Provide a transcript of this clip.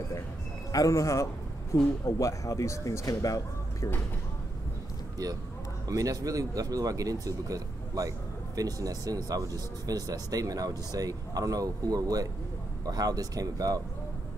There. I don't know how, who, or what, how these things came about, period. Yeah. I mean, that's really what I get into because, like, finishing that sentence, I would just finish that statement. I would just say, I don't know who or what or how this came about.